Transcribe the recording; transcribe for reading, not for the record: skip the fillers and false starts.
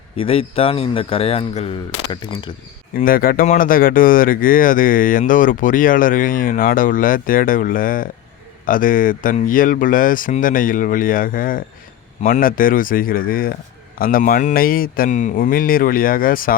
இதைத்தான் இந்த கரையான்கள் கட்டுகின்றது. இந்த கட்டுமானத்தை கட்டுவதற்கு அது எந்த ஒரு பொறியாளர்களையும் நாடவில்லை, தேடவில்லை. அது தன் இயல்புல சிந்தனைகள் வழியாக மண்ணை தேர்வு செய்கிறது. அந்த மண்ணை தன் உமிழ்நீர் வழியாக.